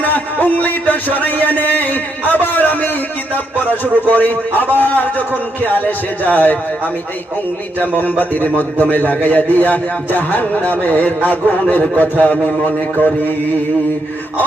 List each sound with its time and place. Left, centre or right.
0.0 s a sound: left
4.0 s a man's voice: left
6.2 s a man's voice: left
7.8 s a man's voice: left